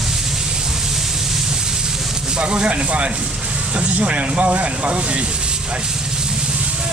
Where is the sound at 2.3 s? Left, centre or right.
Right.